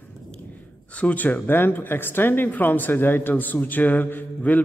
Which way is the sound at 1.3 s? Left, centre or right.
Left.